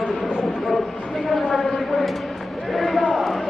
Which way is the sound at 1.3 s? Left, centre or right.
Centre.